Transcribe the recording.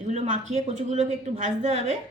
এগুলো মাখিয়ে কচুগুলোকে একটু ভাজতে হবে।